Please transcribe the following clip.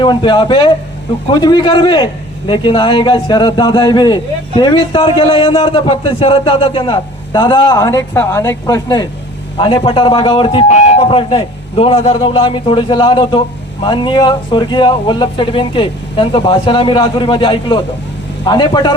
म्हणतोय, अबे तू कुछ भी कर बे, लेकिन आएगा शरद दादा बे. 23 तारखेला येणार तर फक्त शरद दादाच येणार. दादा, अनेक अनेक प्रश्न आहेत. अनेक पठार भागावरती पाण्याचा प्रश्न आहे. 2009ला आम्ही थोडेसे लहान होतो. माननीय स्वर्गीय वल्लभ शेठ बेनके यांचं भाषण आम्ही राजुरीमध्ये ऐकलं होतं. अनेक पठार.